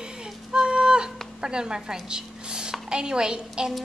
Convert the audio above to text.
Pardon my French. Anyway, and